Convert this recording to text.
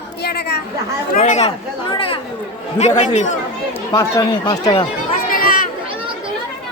টাকা। কয় টাকা? 15 টাকা। 2 টাকা খাইছি। 5 টাকা নিয়ে, 5 টাকা। 5 টাকা।